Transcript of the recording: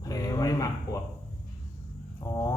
แผลไว้มากกว่า อ๋อ